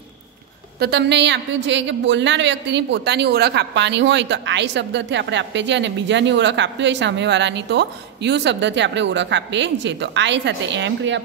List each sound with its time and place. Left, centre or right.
0.7 s a woman's voice: right